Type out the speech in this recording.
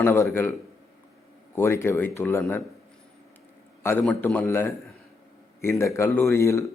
மாணவர்கள் கோரிக்கை வைத்துள்ளனர். அது மட்டுமல்ல, இந்த கல்லூரியில்.